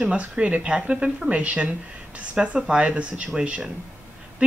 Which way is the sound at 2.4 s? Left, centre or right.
Centre.